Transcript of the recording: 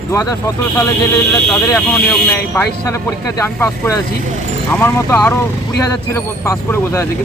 2017 সালে যে তাদের এখনও নিয়োগ নেই। 22 সালে পরীক্ষা দিয়ে আমি পাস করে আছি, আমার মতো আরও 20,000 ছেলে পাস করে বসে আছে।